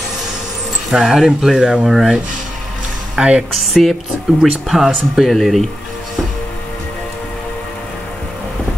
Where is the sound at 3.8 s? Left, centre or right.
Centre.